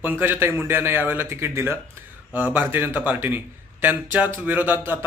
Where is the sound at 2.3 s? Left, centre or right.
Right.